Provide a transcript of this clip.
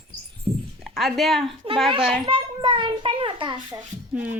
Aadya, bye bye. पण होता असं.